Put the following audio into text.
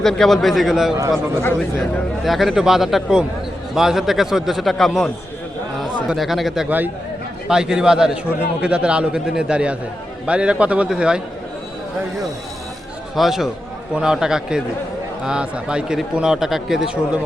কেবল বেঁচে গেল অল্প করে, বুঝছেন? তো এখন একটু বাজারটা কম, 1200 থেকে 1400 টাকা মন। আচ্ছা, এখানে কিন্তু এক ভাই পাইকারি বাজারে সূর্যমুখী জাতের আলু কিন্তু নিয়ে দাঁড়িয়ে আছে। ভাই, এটা কত বলতেছে ভাই? 615 টাকা কেজি। আচ্ছা, পাইকারি 15 টাকা কেজি সূর্যমুখী।